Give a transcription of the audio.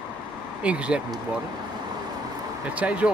ingezet moet worden. Het zij zo.